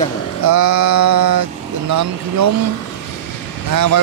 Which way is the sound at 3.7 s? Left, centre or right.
Right.